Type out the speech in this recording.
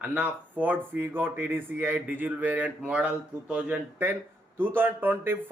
అన్న, Ford Figo TDCi diesel variant, model 2010, 2025.